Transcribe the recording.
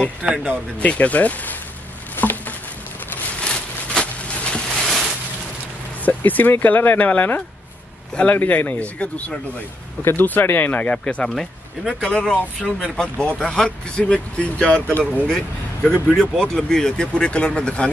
Trend organza. ठीक है sir. Sir इसी में कलर रहने वाला है ना, अलग डिजाइन है ये? इसी का दूसरा डिजाइन। ओके, दूसरा डिजाइन आ गया आपके सामने। इनमें कलर ऑप्शन मेरे पास बहुत है, हर किसी में 3-4 कलर होंगे, क्योंकि वीडियो बहुत लंबी हो जाती है, पूरे कलर में दिखाने।